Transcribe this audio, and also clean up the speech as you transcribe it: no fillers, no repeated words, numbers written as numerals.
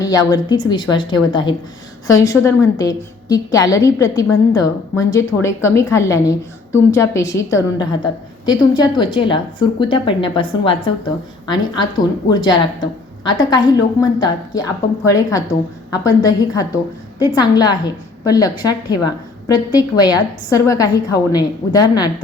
यावरतीच विश्वास ठेवत आहेत. संशोधन म्हणते की कॅलरी प्रतिबंध म्हणजे थोडे कमी खाल्ल्याने तुमच्या पेशी तरुण राहतात. ते तुमच्या त्वचेला सुरकुत्या पडण्यापासून वाचवतं आणि आतून ऊर्जा राखतं. आता काही लोक म्हणतात की आपण फळे खातो, आपण दही खातो, ते चांगलं आहे. पण लक्षात ठेवा, प्रत्येक वयात सर्व काही खाऊ नये. उदाहरणार्थ.